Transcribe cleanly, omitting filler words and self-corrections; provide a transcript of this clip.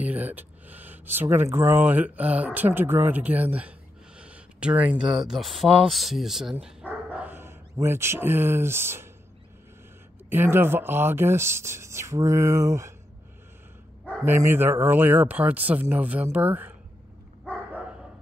It. So we're going to grow it, attempt to grow it again during the fall season, which is end of August through maybe the earlier parts of November.